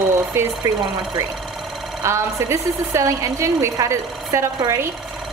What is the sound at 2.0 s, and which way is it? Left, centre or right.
A woman's voice, right.